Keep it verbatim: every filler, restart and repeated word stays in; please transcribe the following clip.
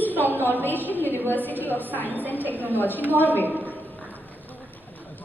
From Norwegian University of Science and Technology, Norway.